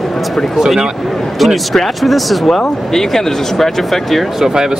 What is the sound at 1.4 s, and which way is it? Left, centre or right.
Speech, centre.